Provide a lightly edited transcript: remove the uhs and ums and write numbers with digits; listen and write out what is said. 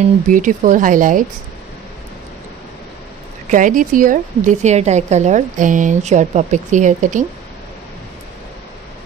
Beautiful highlights. Try this hair dye color and short pop pixie hair cutting.